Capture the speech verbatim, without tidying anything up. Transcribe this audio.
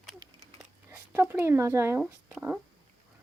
스타 프레임 맞아요? 스타.